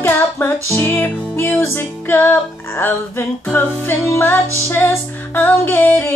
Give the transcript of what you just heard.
Got my cheer music up. I've been puffing my chest. I'm getting.